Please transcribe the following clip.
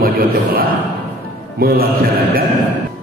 Kemajuan Sekolah melaksanakan.